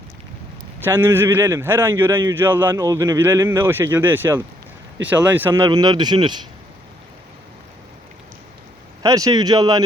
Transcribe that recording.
Kendimizi bilelim. Her an gören Yüce Allah'ın olduğunu bilelim ve o şekilde yaşayalım. İnşallah insanlar bunları düşünür. Her şey Yüce Allah'ın.